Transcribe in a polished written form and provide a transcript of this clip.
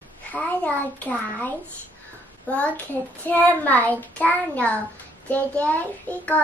Hello guys, welcome to my channel. Today we go.